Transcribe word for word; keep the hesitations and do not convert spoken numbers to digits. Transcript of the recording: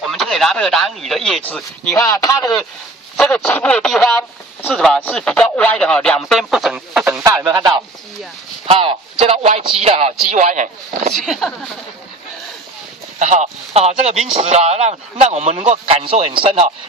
我们就可以拿这个兰屿的叶子，你看它这个这个基部的地方是什么？是比较歪的哈，两边不等不等大，有没有看到？好，这叫歪基的哈，基歪哎。好啊，这个名词啊，让让我们能够感受很深哈。